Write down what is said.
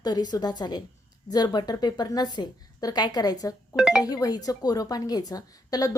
तरीसुद्धा चालेल. जर बटर पेपर नसेल तर काय करायचं, कुठलंही वहीचं कोरं पान घ्यायचं, त्याला.